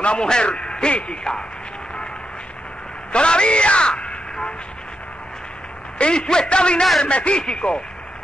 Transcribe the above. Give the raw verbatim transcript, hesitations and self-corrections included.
Una mujer física. Todavía en su estado inerme físico.